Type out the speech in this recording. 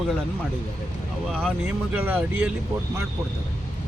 ಮಾಡಿದ್ದಾರೆ. ಆ ನಿಯಮಗಳ ಅಡಿಯಲ್ಲಿ ಕೋರ್ಟ್ ಮಾಡಿಕೊಡ್ತಾರೆ.